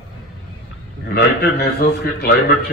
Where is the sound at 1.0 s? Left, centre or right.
Left.